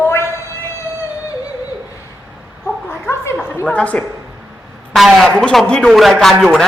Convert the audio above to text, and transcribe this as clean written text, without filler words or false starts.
690เหรอคะพี่ 690 แต่คุณผู้ชมที่ดูรายการอยู่นะ